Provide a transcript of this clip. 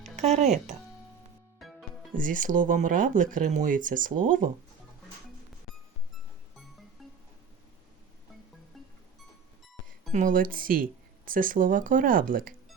Карета. Зі словом равлик римується слово. Молодці! Це слово кораблик.